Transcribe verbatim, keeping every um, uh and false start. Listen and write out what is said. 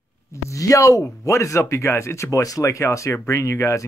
Yo, what is up, you guys? It's your boy Slick House here, bringing you guys.